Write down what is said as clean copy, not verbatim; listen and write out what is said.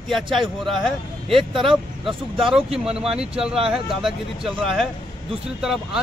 अत्याचार हो रहा है। एक तरफ रसूखदारों की मनमानी चल रहा है, दादागिरी चल रहा है, दूसरी तरफ।